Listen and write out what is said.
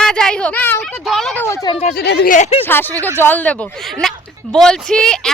যাই হোক, না, ও তো জলও দেবো বলছিলাম শাশুড়ি ধুয়ে। শাশুড়িকে জল দেবো না বলছি।